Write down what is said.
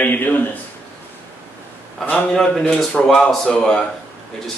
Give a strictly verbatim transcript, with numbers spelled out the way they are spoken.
Are you doing this? Um, you know, I've been doing this for a while, so uh, it just.